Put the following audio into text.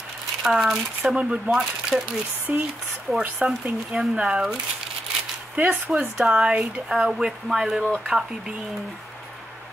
Someone would want to put receipts or something in those. This was dyed with my little coffee bean.